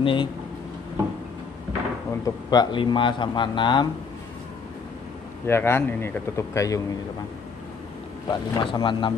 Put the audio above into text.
Ini untuk bak 5 sama 6 ya kan, ini ketutup gayung ini teman. Bak 5 sama 6.